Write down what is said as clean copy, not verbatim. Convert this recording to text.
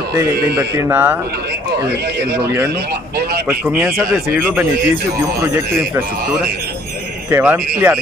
De invertir nada, el gobierno pues comienza a recibir los beneficios de un proyecto de infraestructura que va a ampliar.